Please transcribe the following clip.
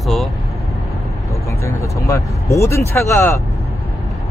또 경쟁해서 정말 모든 차가.